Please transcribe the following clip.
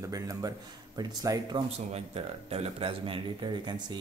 The build number, but it's LiteROM, so like the developer has been edited. You can see